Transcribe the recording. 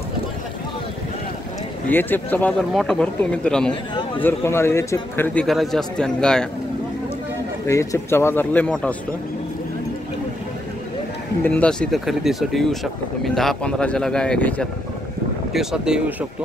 HFचा बाजार मोठा भरतो मित्रांनो. जर कोणाला HF खरेदी करायची असते आणि गाया, तर HFचा बाजार लय मोठा असतो. बिंदास इथं खरेदीसाठी येऊ शकता तुम्ही. 10-15 ज्याला गाया घ्यायच्यात ते सध्या येऊ शकतो.